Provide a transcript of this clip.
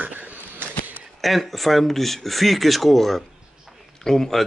En Feyenoord moet dus 4 keer scoren om